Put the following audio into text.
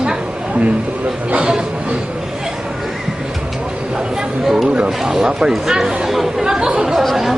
বউরা ভালা পাইছে।